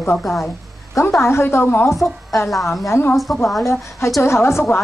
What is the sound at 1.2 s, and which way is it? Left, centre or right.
Speech, left.